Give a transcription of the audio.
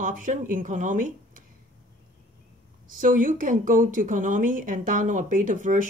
Option in Coinomi. So you can go to Coinomi and download a beta version.